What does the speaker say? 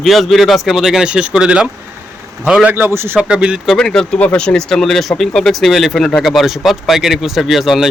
Viewers, ভিডিওটা আজকের মধ্যে এখানে শেষ করে দিলাম। ভালো লাগলে অবশ্যই শপটা ভিজিট করবেন। এটা তুবা fashion, eastern Mallika shopping complex, new elephant, Dhaka 1205। পাইকারি খুচরা ভিউয়ার্স অনলাইন।